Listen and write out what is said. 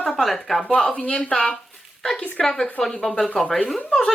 Ta paletka była owinięta w taki skrawek folii bąbelkowej. Może